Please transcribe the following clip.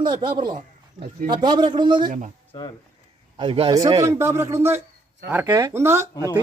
పేపర్లో ఆ పేపర్ ఎక్కడ ఉంది? సీతలంక పేపర్ ఎక్కడ ఉంది? ఉందా?